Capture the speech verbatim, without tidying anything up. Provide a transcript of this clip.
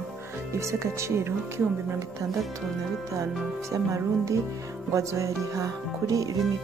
Ifise agaciro k'ibihumbi mirongo itandatu na bitanu vy'amarundi, ngo azoyariha kuri.